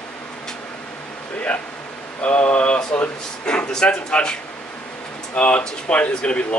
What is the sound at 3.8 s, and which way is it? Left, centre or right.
Speech, left.